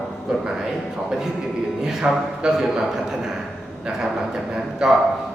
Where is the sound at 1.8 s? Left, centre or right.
Centre.